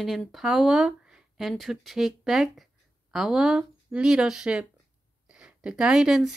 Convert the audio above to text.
In power and to take back our leadership. The guidance.